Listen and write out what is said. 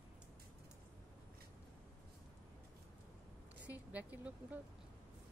See, Blackie, look, look.